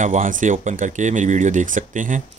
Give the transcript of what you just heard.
आप वहाँ से ओपन करके मेरी वीडियो देख सकते हैं।